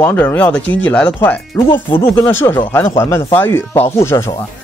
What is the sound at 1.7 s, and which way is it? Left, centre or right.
Speech, left.